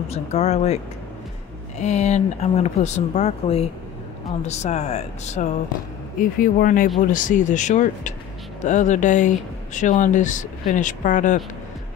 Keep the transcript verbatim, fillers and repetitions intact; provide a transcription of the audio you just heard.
And garlic, and I'm gonna put some broccoli on the side. So if you weren't able to see the short the other day showing this finished product,